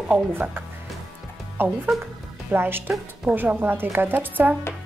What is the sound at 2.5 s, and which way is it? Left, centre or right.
A woman's voice, right.